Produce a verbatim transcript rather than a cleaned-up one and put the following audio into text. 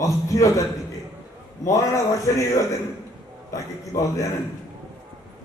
অস্থিরতার দিকে। মৌলানা ভাসানী তাকে কি বলে জানেন?